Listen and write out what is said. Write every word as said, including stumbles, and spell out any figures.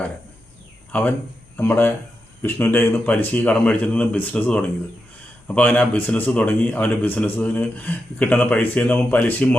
അവൻ നമ്മുടെ വിഷ്ണുവിന്റെ കയ്യിൽ നിന്ന് പലിശ കടം മേടിച്ചിട്ടാണ് ബിസിനസ് തുടങ്ങിയത്. അപ്പോൾ അങ്ങനെ ആ ബിസിനസ് തുടങ്ങി. അവന്റെ ബിസിനസ്സിന് കിട്ടുന്ന പൈസയിൽ നിന്ന് അവൻ പലിശയും.